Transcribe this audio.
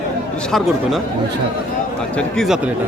এটা ষাঁড় গরু তো না? আচ্ছা, এটা কি জাতের এটা?